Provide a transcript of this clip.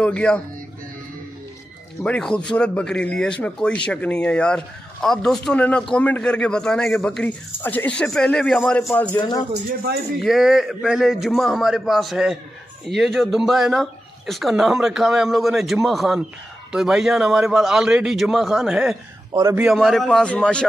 हो गया। बड़ी खूबसूरत बकरी ली है, इसमें कोई शक नहीं है यार। आप दोस्तों ने ना कमेंट करके बताना है कि बकरी, अच्छा इससे पहले भी हमारे पास जो है ना, ये पहले जुम्मा हमारे पास है। ये जो दुम्बा है ना, इसका नाम रखा हुआ है हम लोगों ने जुम्मा खान। तो भाईजान हमारे पास ऑलरेडी जुम्मा खान है और अभी हमारे पास माशा।